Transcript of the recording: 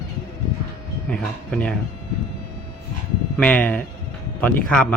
นี่ครับตัวเนี้ยครับ แม่ตอนที่คาบมา